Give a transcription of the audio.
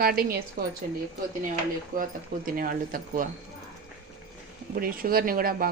According వేసుకోవచ్చండి. ఎక్కువ తినేవాళ్ళు ఎక్కువ, తక్కువ తినేవాళ్ళు తక్కువ. ఇప్పుడు ఈ షుగర్ని కూడా బాగా.